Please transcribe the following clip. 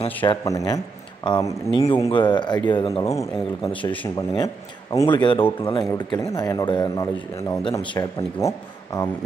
Share பண்ணுங்கள். நீங்கள் உங்கள் ஐடியா எது இருந்தாலும் எங்களுக்கு வந்து சஜஷன் பண்ணுங்கள். உங்களுக்கு ஏதாவது டவுட் இருந்தாலும் எங்கள்கிட்ட கேளுங்க. நான் என்னோடய நாலேஜ் நான் வந்து நம்ம ஷேர் பண்ணிக்குவோம்.